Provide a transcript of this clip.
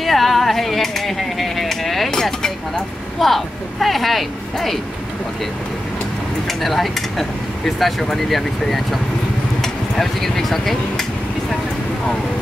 Yeah, hey, hey, hey, hey, hey, hey, hey, yes, take madam. Wow, hey, hey, hey. Okay. Which one they like? Pistachio, vanilla, mixed berry and chocolate. Everything is mixed, okay? Pistachio. Oh.